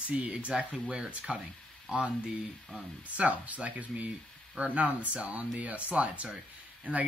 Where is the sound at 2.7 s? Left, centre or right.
Right.